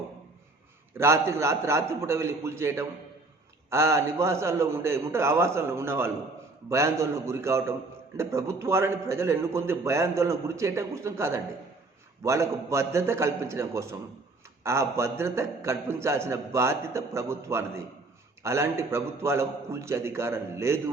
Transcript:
రాత్రికి రాత్రిపూట వెళ్ళి కూల్చేయటం, ఆ నివాసాల్లో ఉండే ఆవాసాల్లో ఉన్నవాళ్ళు భయాందోళనకు గురి కావటం. అంటే ప్రభుత్వాలని ప్రజలు ఎన్నుకుంది భయాందోళనకు గురి చేయటం కోసం కాదండి, వాళ్ళకు భద్రత కల్పించడం కోసం. ఆ భద్రత కల్పించాల్సిన బాధ్యత ప్రభుత్వానిది. అలాంటి ప్రభుత్వాలకు కూల్చే అధికారం లేదు.